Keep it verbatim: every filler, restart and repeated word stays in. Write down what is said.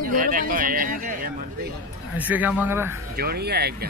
ये देखो, ये ये इसके क्या मांग रहा है? जोड़ी है एकदम।